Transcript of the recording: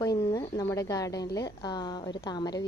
അപ്പോൾ ഇന്ന് നമ്മുടെ ഗാർഡനിൽ ഒരു താമര.